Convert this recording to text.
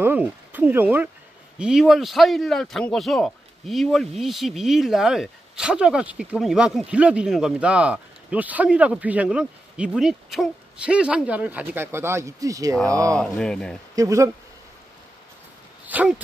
품종을 2월 4일 날 담궈서 2월 22일 날 찾아갈 수 있게끔 이만큼 길러드리는 겁니다. 요 3이라고 표시한 거는 이분이 총 3상자를 가져갈 거다 이 뜻이에요. 아, 네네. 그게 우선 상토.